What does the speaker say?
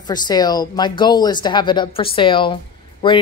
For sale. My goal is to have it up for sale, ready.